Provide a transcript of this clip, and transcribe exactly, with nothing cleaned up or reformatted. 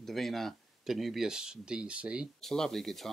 Divina Danubius D C. It's a lovely guitar.